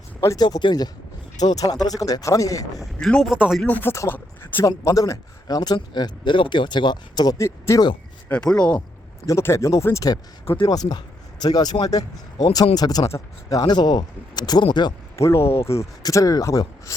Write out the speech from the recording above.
빨리 뛰어볼게요. 이제 저 잘 안 떨어질 건데 바람이 일로 불었다가 일로 불었다가 막 지 맘대로네. 예, 아무튼 예, 내려가 볼게요. 제가 저거 띠로요. 예, 보일러 연도 캡, 연도 프렌치 캡 그거 띠로 왔습니다. 저희가 시공할 때 엄청 잘 붙여놨죠. 예, 안에서 죽어도 못해요. 보일러 그 교체를 하고요.